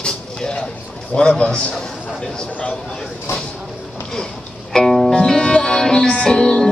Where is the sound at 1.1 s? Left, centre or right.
Left.